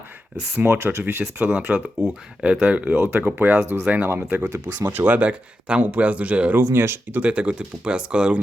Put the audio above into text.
Smoczy oczywiście z przodu, na przykład u tego pojazdu Zane'a mamy tego typu smoczy łebek, tam u pojazdu Jayo również i tutaj tego typu pojazd Cola również.